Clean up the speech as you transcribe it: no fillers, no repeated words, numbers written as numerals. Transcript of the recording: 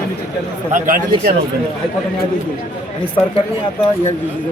हा, गाडीले क्या नव्हतं? हायकोर्टाने आदेश दिले आणि सरकारने आता या.